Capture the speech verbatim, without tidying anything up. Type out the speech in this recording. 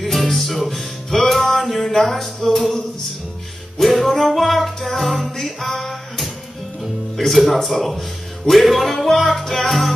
So put on your nice clothes. We're gonna walk down the aisle. Like I said, not subtle. We're gonna walk down.